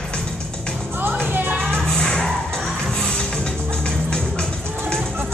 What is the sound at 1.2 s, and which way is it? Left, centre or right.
Music, right.